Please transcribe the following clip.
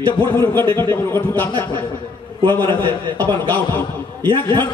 जब भोट हमरे ओकर देती तो हमरे ओकर उतारना पड़े। वो हमारा से अपन गांव ठाम यहाँ घर।